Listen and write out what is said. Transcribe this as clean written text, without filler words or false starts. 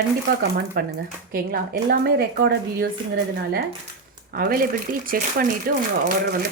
கண்டிப்பாக கமெண்ட் பண்ணுங்கள், ஓகேங்களா? எல்லாமே ரெக்கார்டட் வீடியோஸுங்கிறதுனால அவைலபிலிட்டி செக் பண்ணிவிட்டு உங்கள் ஆர்டர் வந்து.